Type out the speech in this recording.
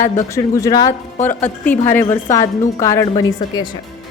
દક્ષિણ ગુજરાત પર અતિ ભારે વરસાદનું કારણ બની શકે છે.